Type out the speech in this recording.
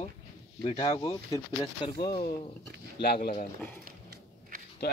बिठा को फिर प्रेस कर को लाग लगाना। तो।